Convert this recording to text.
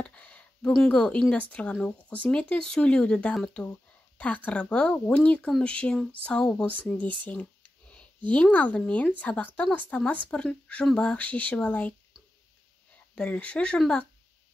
Бүгінгі ұйымдастырылған оқу қызметі сөйлеуді дамыту. Тақырыбы 12 мүшең сау болсын десең. Ең алдымен сабақты бастамас бұрын жұмбақ шешіп алайық. Бірінші жұмбақ.